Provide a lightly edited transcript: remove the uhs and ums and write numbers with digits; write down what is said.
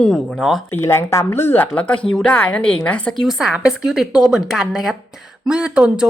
เนาะตีแรงตามเลือดแล้วก็ฮิวได้นั่นเองนะ skill 3เป็น skill ติดตัวเหมือนกันนะครับ เมื่อตนโจ